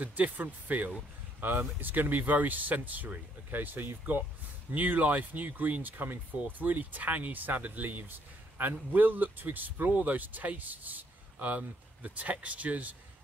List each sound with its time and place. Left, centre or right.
0.0 s speech: right